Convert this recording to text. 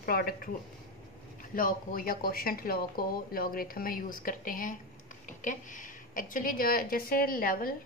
Product law को या quotient law को लॉगरिथम में यूज़ करते हैं। ठीक है, एक्चुअली जैसे लेवल।